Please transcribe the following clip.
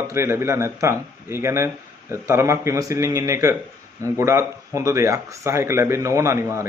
පත්‍රය ලැබිලා නැත්නම් ඒ ගැන තරමක් විමසිල්ලෙන් ඉන්න එක ගොඩාක් හොඳ දෙයක් සහ ඒක ලැබෙන්න ඕන අනිවාර්යයෙන්.